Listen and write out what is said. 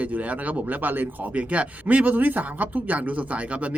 อยู่แล้วนะครับผมและบาเลนขอเพียงแค่มีประตูที่ 3 ครับทุกอย่างดูสดใสครับตอนนี้